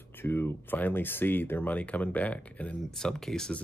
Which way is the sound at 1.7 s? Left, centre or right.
Left.